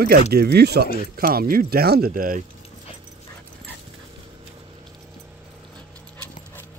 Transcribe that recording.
We gotta give you something to calm you down today.